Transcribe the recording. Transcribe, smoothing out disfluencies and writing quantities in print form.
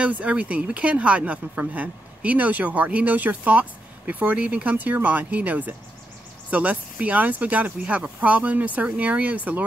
Knows everything. You can't hide nothing from him. He knows your heart. He knows your thoughts before they even come to your mind. He knows it. So let's be honest with God. If we have a problem in a certain area, we say, Lord,